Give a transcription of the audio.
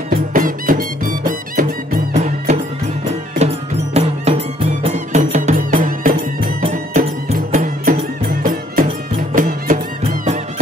(no speech)